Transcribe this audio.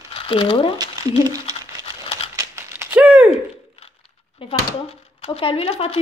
E ora? Sì! L'hai fatto? Ok, lui l'ha fatto.